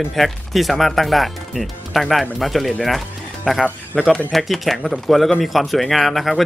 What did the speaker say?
เป็นแพ็คที่สามารถตั้งได้นี่ตั้งได้เหมือนมาจอเลตเลยนะครับแล้วก็เป็นแพ็คที่แข็งพอสมควรแล้วก็มีความสวยงามนะครับก็